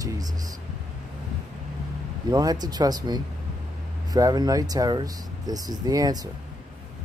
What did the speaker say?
Jesus. You don't have to trust me. If you're having night terrors, this is the answer.